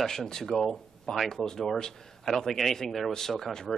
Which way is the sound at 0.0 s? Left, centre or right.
Centre.